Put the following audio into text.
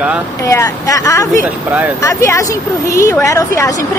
Muitas praias. A viagem para o Rio era a viagem.